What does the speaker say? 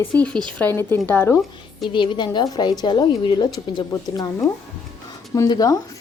ఈ ఫిష్ ఫ్రైని తింటారు. ఇది ఏ విధంగా ఫ్రై చేయాలో ఈ వీడియోలో చూపించబోతున్నాను. ముందుగా